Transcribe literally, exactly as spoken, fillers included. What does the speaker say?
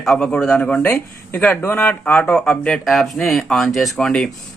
అవ్వకూడదు అనుకుంటే ఇక్కడ do not auto update apps ని ఆన్ చేసుకోండి.